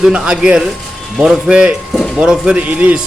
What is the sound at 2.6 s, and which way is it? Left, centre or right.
Speech, right.